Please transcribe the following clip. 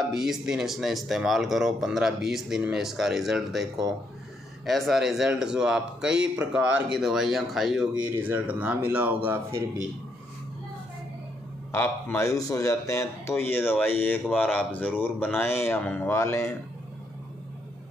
20 दिन इसने इस्तेमाल करो, 15-20 दिन में इसका रिज़ल्ट देखो। ऐसा रिज़ल्ट जो आप कई प्रकार की दवाइयाँ खाई होगी, रिज़ल्ट ना मिला होगा, फिर भी आप मायूस हो जाते हैं। तो ये दवाई एक बार आप ज़रूर बनाएं या मंगवा लें।